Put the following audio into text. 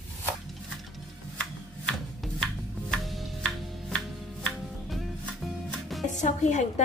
Sau khi hành